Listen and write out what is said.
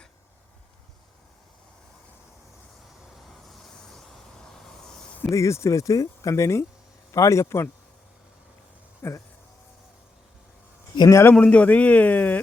இந்த east west company poly F1. என்னால் முடிஞ்ச உதவி.